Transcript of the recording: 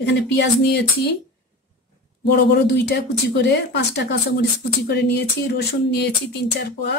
এখানে পেঁয়াজ নিয়েছি বড় বড় দুইটা কুচি করে, 5টা কাঁচামরিচ কুচি করে নিয়েছি, রসুন নিয়েছি 3-4 কোয়া।